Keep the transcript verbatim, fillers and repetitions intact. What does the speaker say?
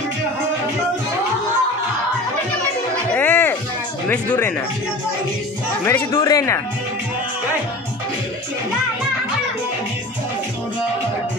ए मेरे से दूर रहना, मेरे से दूर रहना।